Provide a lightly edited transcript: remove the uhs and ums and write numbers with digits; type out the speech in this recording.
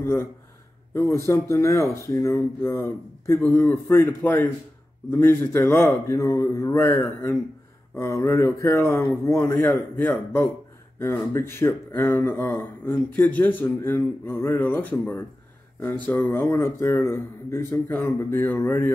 It was something else, you know, people who were free to play the music they loved, you know, it was rare. And Radio Caroline was one. He had a boat and a big ship, and Kid Jensen in Radio Luxembourg. And so I went up there to do some kind of a deal, radio.